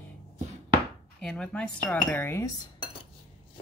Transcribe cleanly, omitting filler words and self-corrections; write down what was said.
In with my strawberries.